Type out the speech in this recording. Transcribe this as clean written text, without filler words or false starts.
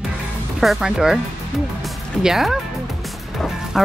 For our front door? Yeah? All